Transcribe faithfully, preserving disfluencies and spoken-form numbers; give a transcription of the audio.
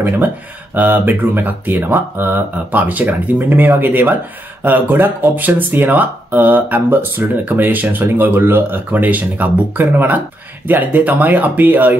වෙනම බෙඩ්රූම් එකක් තියෙනවා පාවිච්චි කරන්න. ඉතින් මෙන්න මේ වගේ දේවල් ගොඩක් ඔප්ෂන්ස් තියෙනවා ඇම්බර් ස්ටුඩන්ට් ඇකොමඩේෂන්ස් වලින් ඔයගොල්ලෝ ඇකොමඩේෂන් එකක් බුක් කරනවා නම්. ඉතින් අනිත් දේ තමයි අපි.